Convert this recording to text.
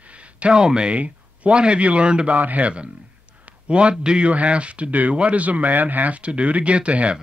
Tell me, what have you learned about heaven? What do you have to do? What does a man have to do to get to heaven?